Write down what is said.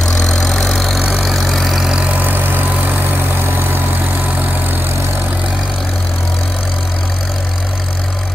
(no speech)